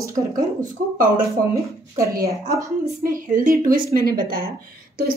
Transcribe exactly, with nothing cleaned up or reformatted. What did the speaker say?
कर कर उसको पाउडर फॉर्म में कर लिया है। अब हम इसमें हेल्दी ट्विस्ट मैंने बताया, तो।